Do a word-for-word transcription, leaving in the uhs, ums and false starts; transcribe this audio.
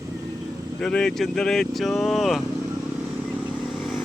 Diretso, diretso.